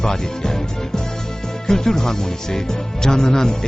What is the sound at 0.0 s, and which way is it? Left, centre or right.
Speech, centre.